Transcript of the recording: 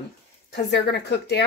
Because they're going to cook down.